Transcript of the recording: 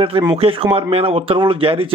ముఖేష్ కుమార్ మీనా ఉత్తర్వులు జారీ.